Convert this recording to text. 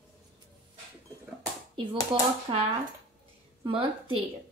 E vou colocar manteiga.